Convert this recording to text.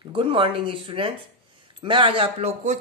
Good morning students, मैं आज आप लोग को